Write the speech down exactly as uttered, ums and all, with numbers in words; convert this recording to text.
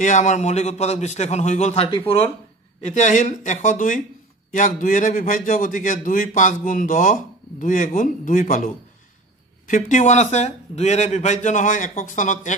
এয়া আমাৰ মৌলিক উৎপাদক বিশ্লেষণ হৈ গ'ল থাৰ্টি ফ'ৰৰ। এতিয়া আহিল এশ দুই, ইয়াক দুইয়েৰে বিভাজ্য, গতিকে দুই পাঁচ গুণ দহ, দুই এগুণ দুই পালোঁ। ফিফটি ওৱান আছে, দুইয়েৰে বিভাজ্য নহয়, একক স্থানত এক।